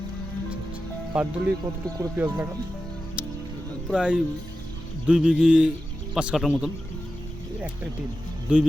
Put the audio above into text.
আচ্ছা। পার ডেলি কতটুকু করে পেঁয়াজ লাগান? প্রায় 2 বিঘি 5 কাঠার মতন। একটাই টিম? 2।